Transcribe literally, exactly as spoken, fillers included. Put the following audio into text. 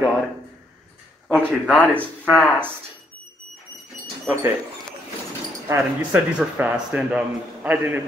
God. Okay, that is fast. Okay. Adam, you said these were fast, and um, I didn't.